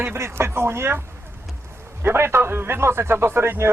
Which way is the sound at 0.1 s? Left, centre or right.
Right.